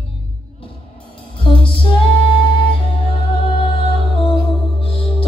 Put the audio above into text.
Consuelo.